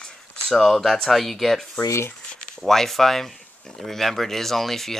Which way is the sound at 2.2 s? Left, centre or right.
Left.